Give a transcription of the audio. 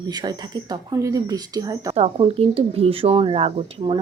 বিষয় থাকে, তখন যদি বৃষ্টি হয় তখন কিন্তু ভীষণ রাগ ওঠে, মনে।